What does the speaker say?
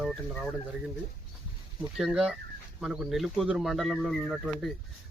ఒకటిన రావడం జరిగింది. ముఖ్యంగా మనకు నెల్లికుదురు మండలంలో ఉన్నటువంటి